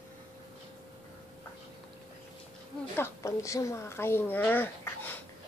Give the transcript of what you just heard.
Takpan, di siya makakahinga.